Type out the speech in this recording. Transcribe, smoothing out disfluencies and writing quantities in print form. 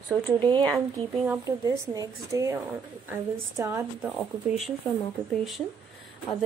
So today I'm keeping up to this. Next day I will start the occupation from occupation. Other.